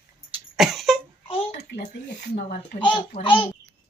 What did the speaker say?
टाकल्या तर एक नवाल परीचा पोरा.